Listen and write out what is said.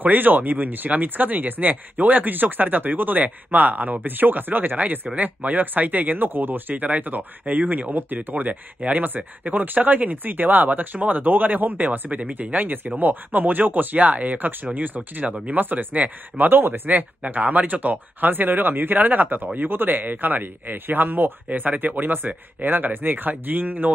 これ以上身分にしがみつかずにですね、ようやく辞職されたということで、まあ、別に評価するわけじゃないですけどね、まあ、ようやく最低限の行動をしていただいたというふうに思っているところであります。で、この記者会見については、私もまだ動画で本編は全て見ていないんですけども、まあ、文字起こしや、各種のニュースの記事などを見ますとですね、まあ、どうもですね、なんかあまりちょっと反省の色が見受けられなかったということで、かなり、批判もされております。なんかですね、議員の